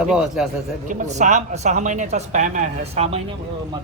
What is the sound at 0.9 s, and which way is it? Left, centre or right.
Speech, right.